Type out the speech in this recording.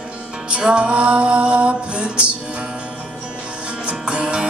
Drop it to the ground.